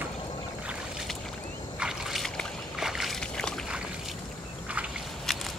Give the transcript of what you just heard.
(no speech)